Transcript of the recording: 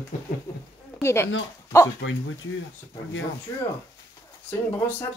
Gì đây? Non, c'est pas une voiture. C'est pas une voiture. C'est une brosse à